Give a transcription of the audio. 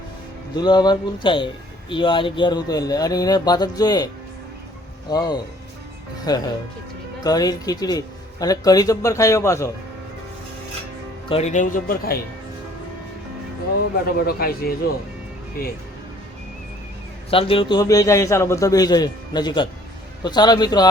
દુલો અમારે પૂરું થાય એ આજે ઘેર હું તો એટલે અને એને ભાત જ જોઈએ. ઓ કઢી ખીચડી અને કઢી જબ્બર ખાઈ પાછો, કઢીને એવું જબ્બર ખાય. ઓ બેઠો બેઠો ખાય છે જો એ. ચાલ દિલું, તું બેસી જાય. ચાલો, બધા બેસી જાય નજીક જ. તો ચાલો મિત્રો.